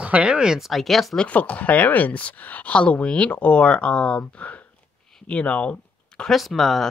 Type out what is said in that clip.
Clearance, I guess. Look for clearance Halloween or you know, Christmas.